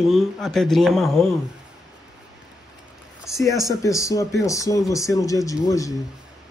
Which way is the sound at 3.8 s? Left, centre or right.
Centre.